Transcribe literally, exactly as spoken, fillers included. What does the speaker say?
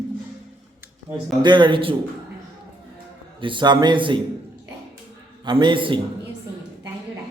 സദ്യ കഴിച്ചു. It's amazing, amazing. Thank you.